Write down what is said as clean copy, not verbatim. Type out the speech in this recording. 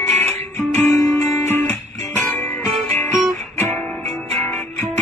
(no speech)